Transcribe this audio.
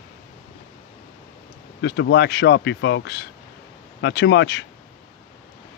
Just a black Sharpie, folks. Not too much.